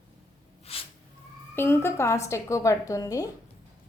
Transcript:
Pink cost ఎక్కువ పడుతుంది.